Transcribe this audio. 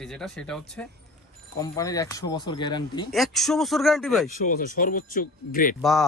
যেটা সেটা হচ্ছে কোম্পানির 100 বছর গ্যারান্টি। 100 বছর গ্যারান্টি ভাই? 100 বছর সর্বোচ্চ গ্রেড।